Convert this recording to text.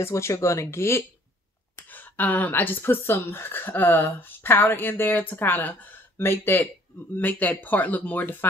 Is what you're gonna get. I just put some powder in there to kind of make that part look more defined.